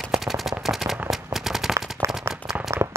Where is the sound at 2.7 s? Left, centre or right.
Right.